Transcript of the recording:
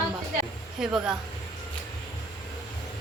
हे बघा.